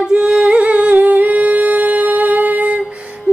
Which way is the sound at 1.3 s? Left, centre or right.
Right.